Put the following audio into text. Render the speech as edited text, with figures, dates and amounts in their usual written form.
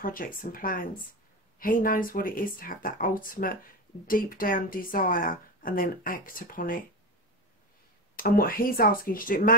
Projects and plans. He knows what it is to have that ultimate deep down desire and then act upon it. And what he's asking you to do,